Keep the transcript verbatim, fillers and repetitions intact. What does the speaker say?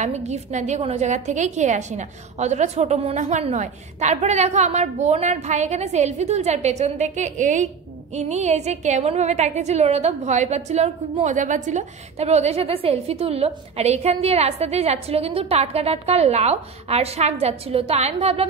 আমি গিফট না দিয়ে কোনো জায়গার থেকেই খেয়ে আসি না, অতটা ছোটো মন আমার নয়। তারপরে দেখো আমার বোন আর ভাই এখানে সেলফি তুলছে, আর পেছন থেকে এই ইনি এসে কেমনভাবে তাকিয়েছিল, ওরা তো ভয় পাচ্ছিলো আর খুব মজা পাচ্ছিলো। তারপর ওদের সাথে সেলফি তুললো। আর এখান দিয়ে রাস্তা দিয়ে যাচ্ছিলো কিন্তু টাটকা টাটকা লাউ আর শাক যাচ্ছিলো। তো আমি ভাবলাম।